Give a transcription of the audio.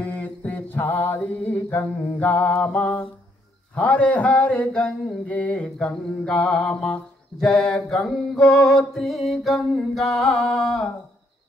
त्रिछाली गंगा माँ, हरे हरे गंगे गंगा माँ, जय गंगोत्री गंगा।